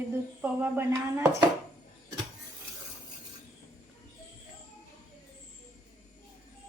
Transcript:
દૂધ પૌવા બનાવવાના છે.